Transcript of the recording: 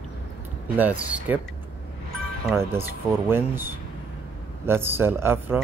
Let's skip. Alright, that's 4 wins. Let's sell Afrah.